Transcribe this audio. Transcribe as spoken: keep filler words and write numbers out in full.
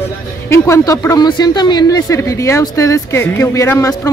En cuanto a promoción, ¿también les serviría a ustedes que, sí. que hubiera más promoción?